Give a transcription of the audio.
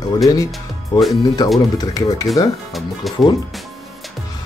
الأولاني هو ان انت اولا بتركبها كده على الميكروفون.